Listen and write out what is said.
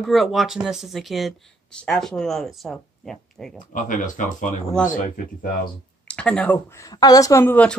I grew up watching this as a kid. Just absolutely love it. So, yeah, there you go. I think that's kind of funny when you say 50,000. I know. All right, let's go and move on to